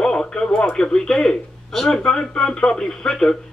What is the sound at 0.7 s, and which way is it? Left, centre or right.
Speech, centre.